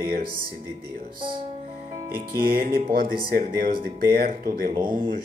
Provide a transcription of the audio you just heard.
De Deus. E que Ele pode ser Deus de perto, de longe.